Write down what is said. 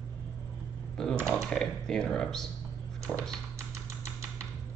Ooh, okay, the interrupts, of course.